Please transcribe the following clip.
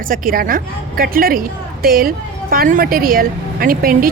किराणा, cutlery, तेल, पान material आणि पेंडी.